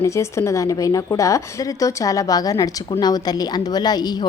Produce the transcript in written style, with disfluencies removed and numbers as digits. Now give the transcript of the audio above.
పనిచేస్తున్న దానిపైన కూడా అందరితో చాలా బాగా నడుచుకున్నావు తల్లి. అందువల్ల ఈ